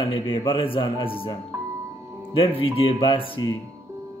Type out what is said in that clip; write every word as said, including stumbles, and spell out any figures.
لێبێ بەڕێزان ئازیزان. لەم ڤیدیۆ باسی.